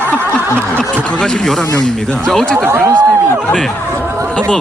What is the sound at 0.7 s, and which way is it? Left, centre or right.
A man's voice, centre.